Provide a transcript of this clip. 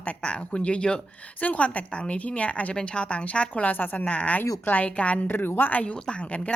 แตกต่างคุณเยอะๆ ซึ่งความแตกต่างในที่นี้อาจจะเป็นชาวต่างชาติคนละศาสนาอยู่ไกลกัน หรือว่าอายุต่างกันก็